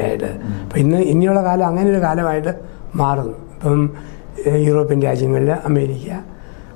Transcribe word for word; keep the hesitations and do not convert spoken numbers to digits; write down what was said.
ആയിട്ട്. അപ്പം ഇന്ന് ഇനിയുള്ള കാലം അങ്ങനെ ഒരു കാലമായിട്ട് മാറുന്നു. ഇപ്പം യൂറോപ്യൻ രാജ്യങ്ങളിൽ, അമേരിക്ക.